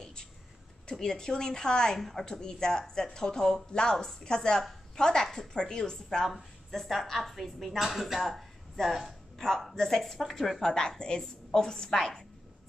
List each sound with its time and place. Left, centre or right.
0.9 s a woman's voice: centre
2.0 s a woman's voice: centre
2.2 s a woman's voice: centre
10.2 s a woman's voice: centre
10.7 s a woman's voice: centre